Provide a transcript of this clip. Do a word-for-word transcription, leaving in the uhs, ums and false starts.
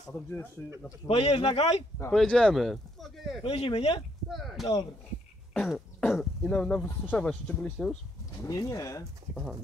A to gdzie jeszcze? Na Pojedziesz na gaj? Pojedziemy. Pojedziemy, nie? Tak. Dobra. I na, na Suszewo jeszcze, czy byliście już? Nie, nie. Aha.